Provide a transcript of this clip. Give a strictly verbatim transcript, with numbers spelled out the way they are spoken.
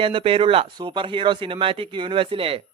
എന്നു പേരുള്ള super hero cinematic യൂണിവേഴ്സിലെ.